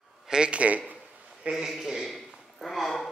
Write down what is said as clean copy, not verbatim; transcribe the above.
Hey, Kate. Hey, Kate. Come on.